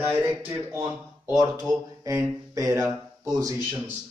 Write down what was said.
Directed on ortho and para positions.